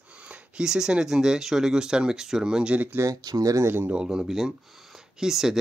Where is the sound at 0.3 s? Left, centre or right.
Centre.